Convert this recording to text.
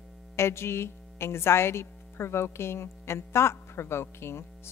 edgy, anxiety-provoking, and thought-provoking.